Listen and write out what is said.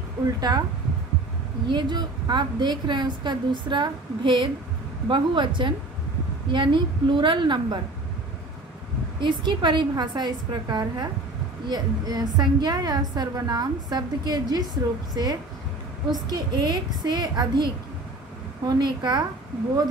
उल्टा, ये जो आप देख रहे हैं उसका दूसरा भेद बहुवचन यानी प्लूरल नंबर। इसकी परिभाषा इस प्रकार है, संज्ञा या सर्वनाम शब्द के जिस रूप से उसके एक से अधिक होने का बोध।